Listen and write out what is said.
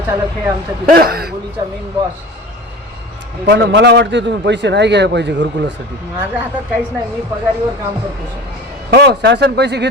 चालक हे आमच्या तिथे हिंगोलीचा मेन बॉस. पण मला वाटते तुम्ही पैसे नाही घ्यायला पाहिजे घरकुलासाठी. माझ्या हातात काहीच नाही, मी पगारीवर काम करतो सर. हो, शासन पैसे घेत.